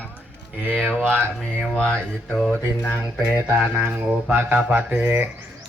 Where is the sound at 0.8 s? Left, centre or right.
Centre.